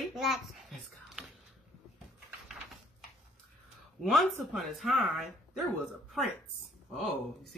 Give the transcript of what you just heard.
Yes. Let's go. Once upon a time, there was a prince. Oh, you see.